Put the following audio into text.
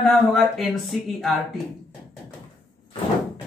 नाम होगा NCERT।